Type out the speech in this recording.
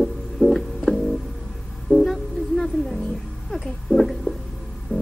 No, there's nothing back here. Okay, we're good.